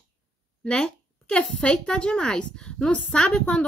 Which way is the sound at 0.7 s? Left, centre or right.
Left.